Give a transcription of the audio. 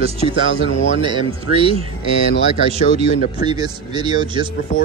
This 2001 M3, and like I showed you in the previous video just before